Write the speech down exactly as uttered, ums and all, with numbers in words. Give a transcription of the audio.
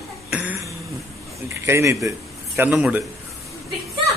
கை நீட்டு, கண்ணு மூடு.